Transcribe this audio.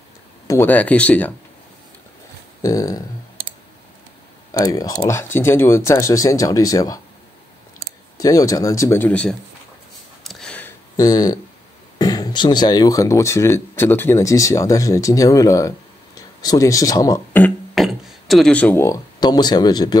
不过大家可以试一下。哎呦，好了，今天就暂时先讲这些吧。今天要讲的基本就这些。剩下也有很多其实值得推荐的机器啊，但是今天为了缩紧时长嘛，这个就是我到目前为止比较。